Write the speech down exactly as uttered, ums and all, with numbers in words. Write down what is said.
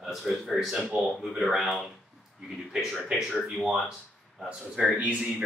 Uh, so it's very simple, move it around. You can do picture in picture if you want. Uh, so it's very easy.